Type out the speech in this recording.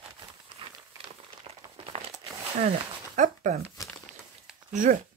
Alors, hop, je